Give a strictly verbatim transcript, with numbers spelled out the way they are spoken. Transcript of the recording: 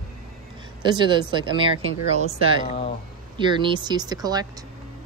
Those are those like American Girls that Oh. your niece used to collect.